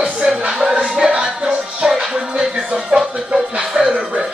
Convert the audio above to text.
Send a letter, yeah, I don't fuck with niggas, I'm about to go Confederate.